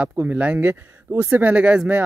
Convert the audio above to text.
आपको मिलाएंगे। तो उससे पहले गाइज मैं